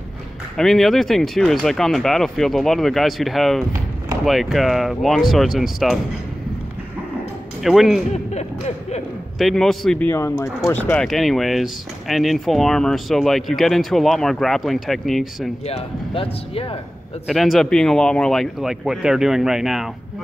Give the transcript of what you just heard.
I mean, the other thing too is like on the battlefield, a lot of the guys who'd have like long swords and stuff, it wouldn't, they'd mostly be on like horseback anyways and in full armor. So like you get into a lot more grappling techniques and Yeah, that's it ends up being a lot more like what they're doing right now.